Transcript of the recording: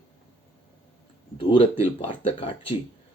தூரத்தில் பார்த்த காட்சி.